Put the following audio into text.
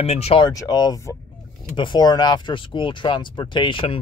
I'm in charge of before and after school transportation.